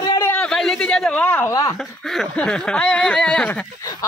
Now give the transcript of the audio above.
Ready, આ ભાઈ જીતી જશે. વાહ વાહ. આય આય આય.